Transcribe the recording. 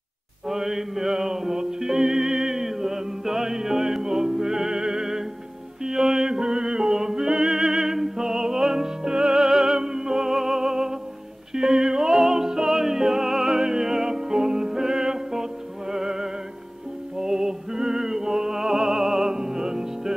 Jeg nærmer tiden, da jeg må væk. Jeg hører vinterens stemme. Til også jeg er kun her på træk, og hører anden stemme.